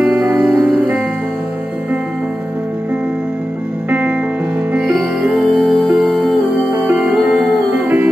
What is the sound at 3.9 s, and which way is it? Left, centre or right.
Music, right.